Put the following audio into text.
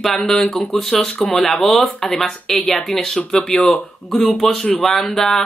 Participando en concursos como La Voz. Además, ella tiene su propio grupo, su banda.